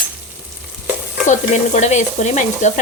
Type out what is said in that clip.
కొత్తిమీరని కూడా వేసుకొని మంచిగా